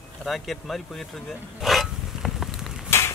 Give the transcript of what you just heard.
Rocket மாதிரி போயிட்டுருக்கு.